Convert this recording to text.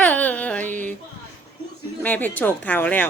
ย แม่เพชรโชคเฒ่าแล้ว